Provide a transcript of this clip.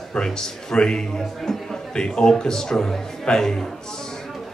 Breaks free, the orchestra fades.